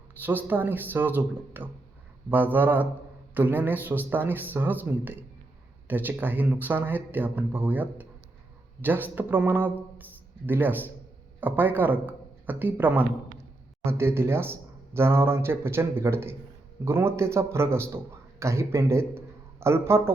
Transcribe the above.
स्वस्त आणि सहज उपलब्ध. बाजारात तुलनेने स्वस्त आणि सहज मिळते. त्याचे काही नुकसान आहेत, ते आपण पाहूयात. जास्त प्रमाणात दिल्यास अपायकारक. अतिप्रमाण मध्ये दिल्यास जनावरांचे पचन बिघडते. गुणवत्तेचा फरक असतो. काही पेंडेत अल्फा.